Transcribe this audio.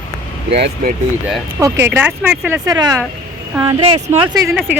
Gross mat ಇದೆ. Okay, gross mats ಎಲ್ಲ sir, ಅಂದರೆ ಸ್ಮಾಲ್ ಸೈಜಿಂದ ಸಿಗುತ್ತೆ.